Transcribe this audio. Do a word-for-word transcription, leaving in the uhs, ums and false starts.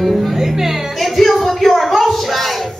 Amen. It deals with your emotions. Right.